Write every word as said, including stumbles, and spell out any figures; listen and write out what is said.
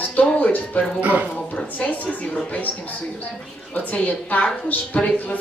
Використовують в переговорному процесі з Європейським Союзом. Оце є також приклад.